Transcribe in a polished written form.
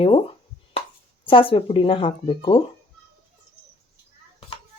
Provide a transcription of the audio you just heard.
ನೀವು ಸಾಸಿವೆ ಪುಡಿನ ಹಾಕಬೇಕು.